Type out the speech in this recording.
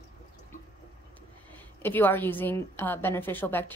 If you are using beneficial bacteria.